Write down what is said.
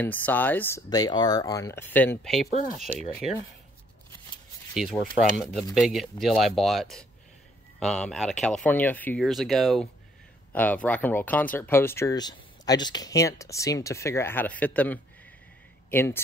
In size, they are on thin paper. I'll show you right here. These were from the big deal I bought out of California a few years ago of rock and roll concert posters. I just can't seem to figure out how to fit them into.